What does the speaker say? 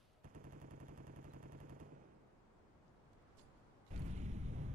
(no speech)